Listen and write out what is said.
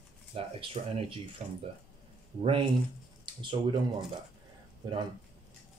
That extra energy from the rain, and so we don't want that. We don't.